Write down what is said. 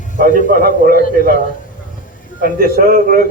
भाजीपाला गोळा केला आणि ते सगळं.